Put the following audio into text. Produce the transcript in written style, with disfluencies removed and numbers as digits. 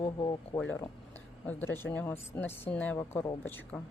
Кольору. Ось, до речі, у нього насіннева коробочка.